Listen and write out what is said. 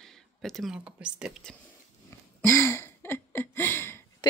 Pati moka pasitepti.